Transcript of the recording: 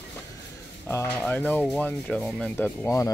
I know one gentleman that won.